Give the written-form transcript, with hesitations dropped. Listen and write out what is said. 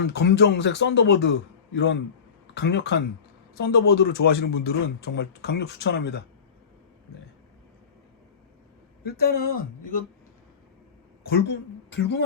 검정색 썬더버드, 이런 강력한 썬더버드를 좋아하시는 분들은 정말 강력 추천합니다. 네. 일단은 이거 들고.